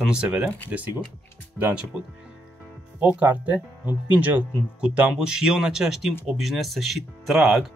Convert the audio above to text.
Nu se vede, desigur, de la început. O carte, împinge cu thumb și eu în același timp obișnuiesc să și trag.